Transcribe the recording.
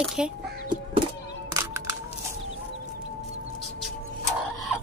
देखें।